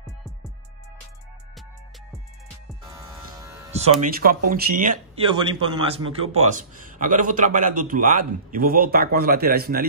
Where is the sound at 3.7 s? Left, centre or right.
Centre.